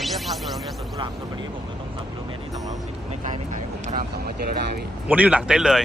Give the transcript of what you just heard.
เรียบทางด่วนโรงเรียนสวนกุหลาบชลบุรีผมตรง3 กิโลเมตรที่210ไม่ไกลไม่ไกลผมพระราม2มาเจอเราได้พี่ วันนี้อยู่หลังเต็นท์เลย